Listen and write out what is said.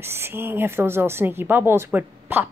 Seeing if those little sneaky bubbles would pop.